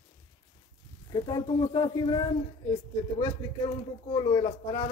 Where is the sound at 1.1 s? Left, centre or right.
Centre.